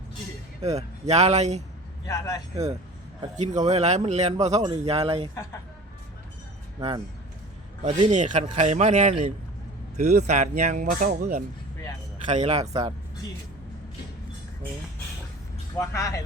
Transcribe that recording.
เออ ยาอะไร ยาอะไร เออ คันกินเข้าไปหลายมันแล่นบ่เซานี่ยาอะไร นั่น บัดทีนี้คันไข้มาแน่นี่ ถือสาดย่างบ่เซาคือกัน เป็นหยัง ไข้รากสาด ที่ โอ้ ว่าหาให้